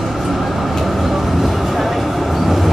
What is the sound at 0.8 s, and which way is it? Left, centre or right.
Train, centre.